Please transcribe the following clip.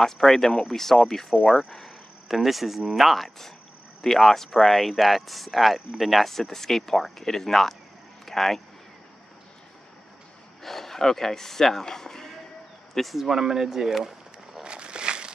Osprey than what we saw before, then this is not the osprey that's at the nest at the skate park. It is not, okay? Okay, so this is what I'm gonna do.